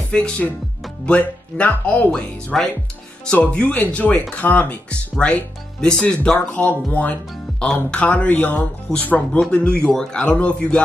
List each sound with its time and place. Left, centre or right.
0.1 s speech: centre
2.0 s speech: centre
7.6 s speech: centre
8.0 s speech: centre